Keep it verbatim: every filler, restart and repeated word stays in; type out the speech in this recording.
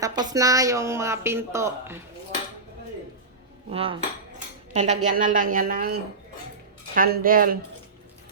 Tapos na yung mga pinto. Oh. Lalagyan na lang yan ng handle.